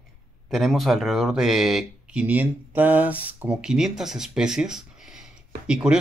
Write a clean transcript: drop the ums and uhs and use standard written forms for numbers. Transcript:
Tenemos alrededor de 500, como 500 especies. Y